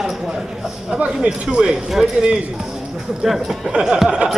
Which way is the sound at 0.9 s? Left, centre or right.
Right.